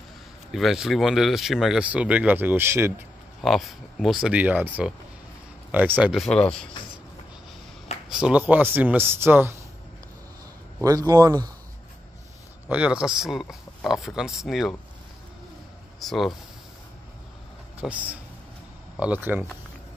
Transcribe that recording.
Eventually one day this tree might get so big that it go shade half most of the yard. So I'm excited for that. So look what I see, Mr. Where's going? Oh yeah, like a African snail. So just I looking.